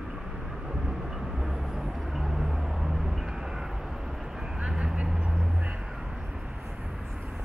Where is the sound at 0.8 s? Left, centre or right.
Centre.